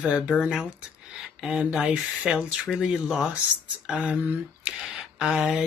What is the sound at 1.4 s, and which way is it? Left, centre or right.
Speech, centre.